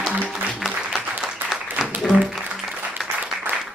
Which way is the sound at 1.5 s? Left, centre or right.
Centre.